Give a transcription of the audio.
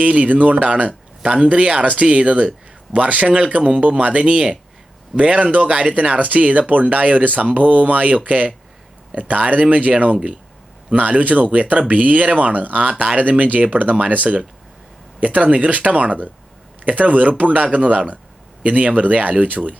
ഇരുന്നു കൊണ്ടാണ് തന്ത്രിയെ അറസ്റ്റ് ചെയ്തത്. വർഷങ്ങൾക്ക് മുമ്പ് മദനിയെ വേറെന്തോ കാര്യത്തിന് അറസ്റ്റ് ചെയ്തപ്പോൾ ഉണ്ടായ ഒരു സംഭവവുമായൊക്കെ താരതമ്യം ചെയ്യണമെങ്കിൽ ഒന്ന് ആലോചിച്ച് നോക്കൂ, എത്ര ഭീകരമാണ് ആ താരതമ്യം ചെയ്യപ്പെടുന്ന മനസ്സുകൾ, എത്ര നികൃഷ്ടമാണത്, എത്ര വെറുപ്പുണ്ടാക്കുന്നതാണ് എന്ന് ഞാൻ വെറുതെ ആലോചിച്ചു പോയി.